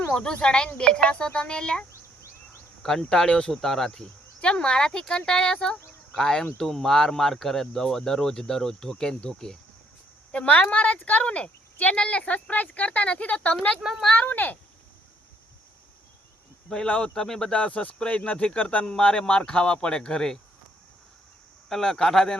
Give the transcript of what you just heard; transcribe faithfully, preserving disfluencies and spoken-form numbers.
મોઢું સડાઈને બેઠા છો તમે લ્યા? કંટાળ્યો છું તારાથી. ચમ મારાથી કંટાળ્યા છો? કાયમ તું માર માર કરે દરરોજ દરરોજ, ધોકે ને ધોકે. તે માર માર જ કરું ને, ચેનલને સબસ્ક્રાઇબ કરતા નથી તો તમને જ હું મારું ને. ભઈલાઓ, તમે બધા સબસ્ક્રાઇબ નથી કરતા ને મારે માર ખાવા પડે ઘરે. એટલે કાંઠા.